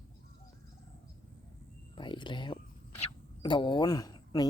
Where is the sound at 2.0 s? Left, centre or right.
Left.